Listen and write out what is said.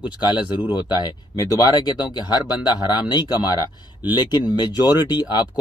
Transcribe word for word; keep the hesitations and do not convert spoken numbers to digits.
कुछ काला जरूर होता है। मैं दोबारा कहता हूं कि हर बंदा हराम नहीं कमा रहा, लेकिन मेजोरिटी आपको।